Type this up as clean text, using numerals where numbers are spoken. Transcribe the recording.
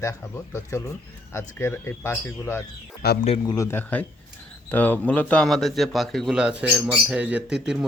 দেখাবো। তো চলুন আজকের এই পাখিগুলো আপডেটগুলো দেখাই। তো মূলত আমাদের যে পাখিগুলো আছে এর মধ্যে এই যে তিতির।